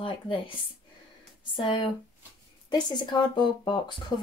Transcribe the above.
Like this. So this is a cardboard box covered.